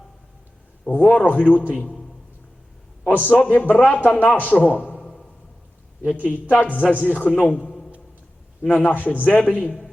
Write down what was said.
ворог лютий, особі брата нашого, який так зазіхнув на наші землі.